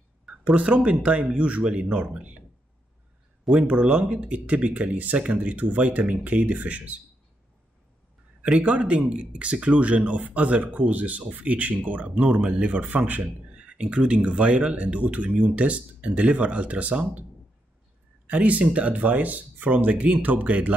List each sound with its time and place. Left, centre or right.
0.2 s speech: right
3.6 s speech: right
8.4 s speech: right
18.2 s speech: right